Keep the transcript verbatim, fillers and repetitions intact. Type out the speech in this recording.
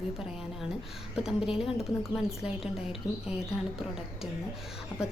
പറയാനാണ്. അപ്പോൾ തമ്പനയിൽ കണ്ടപ്പോൾ നിങ്ങൾക്ക് മനസ്സിലായിട്ടുണ്ടായിരിക്കും ഏതാണ് പ്രൊഡക്റ്റ് എന്ന്. അപ്പോൾ.